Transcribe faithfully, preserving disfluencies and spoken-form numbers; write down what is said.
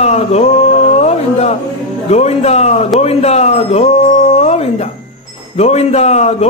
Govinda Govinda Govinda Govinda Govinda.